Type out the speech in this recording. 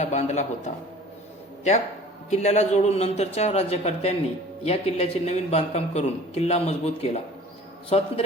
बांधला होता. त्या किल्ल्याला जोडून नंतरच्या राज्यकर्त्यांनी या किल्ल्याचे नवीन बांधकाम करून किल्ला मजबूत केला. स्वातंत्र्य.